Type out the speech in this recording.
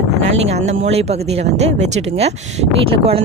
அதனால் நீங்கள் அந்த மூலை பகுதியில் வந்து வச்சுடுங்க. வீட்டில் குழந்தை.